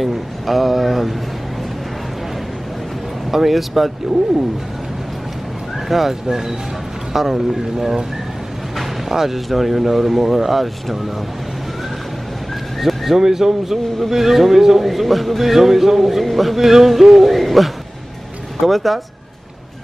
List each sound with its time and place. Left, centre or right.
0.0 s a sound: centre
3.3 s speech: centre
5.9 s speech: centre
9.1 s speech: centre
9.5 s a man's voice: centre
12.8 s a sound: centre
13.2 s a man's voice: centre
18.7 s a man's voice: centre